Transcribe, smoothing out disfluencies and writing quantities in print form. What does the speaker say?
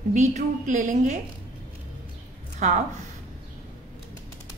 Beet root ले लेंगे half.